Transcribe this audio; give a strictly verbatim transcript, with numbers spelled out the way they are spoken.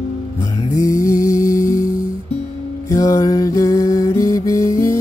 멀리 별들이.